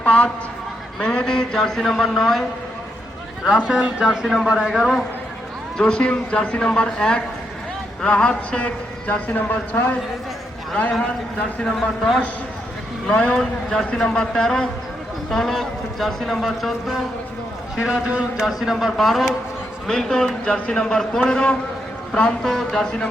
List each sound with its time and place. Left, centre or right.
0.0 s a man's voice: centre
3.4 s a man's voice: centre; by 10.0 s left
11.6 s a man's voice: centre
17.8 s speech: centre
18.3 s a man's voice: centre